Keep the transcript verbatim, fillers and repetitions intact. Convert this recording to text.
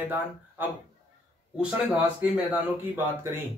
मैदान। अब उष्ण घास के मैदानों की बात करें।